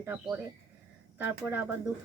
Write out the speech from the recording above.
পরে। তারপরে আবার দুপুর।